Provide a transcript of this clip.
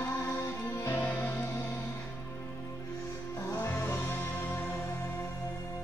Yeah. Oh.